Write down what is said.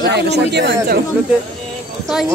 के भन्छौ?